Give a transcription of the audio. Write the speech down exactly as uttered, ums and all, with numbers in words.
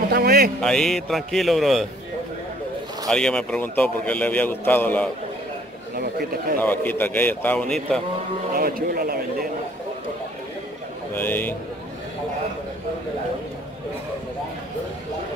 Estamos ahí? Ahí, tranquilo, brother. Alguien me preguntó por qué le había gustado la, la vaquita aquella. La vaquita aquella, estaba bonita. Estaba chula, la vendí, ¿no? Ahí.